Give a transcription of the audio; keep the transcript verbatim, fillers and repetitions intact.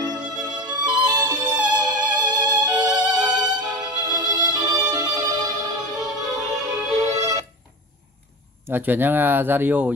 À, chuyển sang radio.